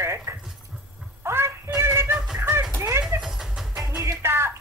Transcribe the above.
Oh, I see a little cousin. And he just thought.